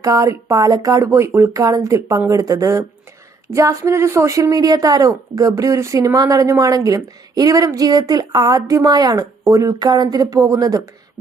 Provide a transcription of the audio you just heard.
കാറിൽ പാലക്കാട് പോയി ഉദ്ഘാടനത്തിൽ പങ്കെടുത്തത്. ജാസ്മിൻ ഒരു സോഷ്യൽ മീഡിയ താരവും ഗബ്രി ഒരു സിനിമാ നടനുമാണെങ്കിലും ഇരുവരും ജീവിതത്തിൽ ആദ്യമായാണ് ഒരു ഉദ്ഘാടനത്തിന് പോകുന്നതും.